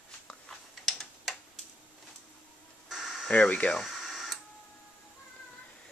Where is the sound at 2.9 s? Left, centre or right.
Centre.